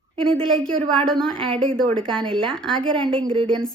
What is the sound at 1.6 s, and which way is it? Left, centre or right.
Speech, centre.